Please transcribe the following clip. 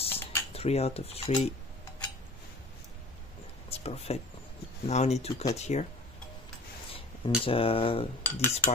3 out of 3. It's perfect. Now I need to cut here, and this part.